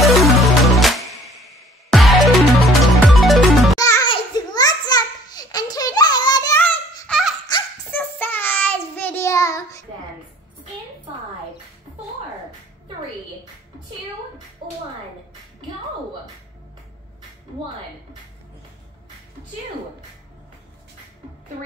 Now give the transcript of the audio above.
Guys, what's up? And today we're doing an exercise video. In 5, 4, 3, 2, 1, go. 1, 2, 3.